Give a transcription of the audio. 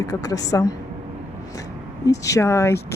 Яка краса. І чайки.